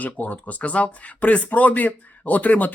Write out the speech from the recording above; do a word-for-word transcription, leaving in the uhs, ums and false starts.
Коротко сказав, при спробі отримати.